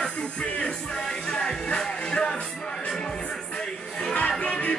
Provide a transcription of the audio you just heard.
Stupid. Swag like that, that's why they want to say. I don't give.